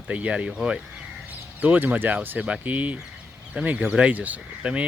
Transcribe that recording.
તૈયારી હોય તો જ મજા આવશે, બાકી તમે ગભરાઈ જશો. તમે.